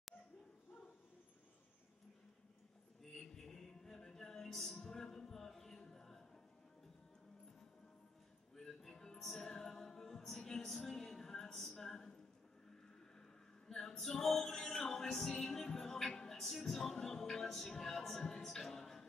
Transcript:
They paved paradise and put up a parking lot with a big hotel, a boutique, and a swinging hot spot. Now don't it always seem to go that you don't know what you got till it's gone?